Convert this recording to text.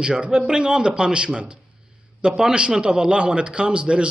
Bring on the punishment. The punishment of Allah, when it comes, there is